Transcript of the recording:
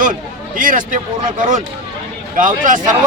ती रस्ते पूर्ण करून गावचा सर्व.